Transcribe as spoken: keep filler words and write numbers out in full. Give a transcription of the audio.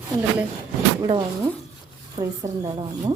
ഉണ്ടല്ലേ, ഇവിടെ വന്നു, ഫ്രീസറിന്റെ അവിടെ വന്നു.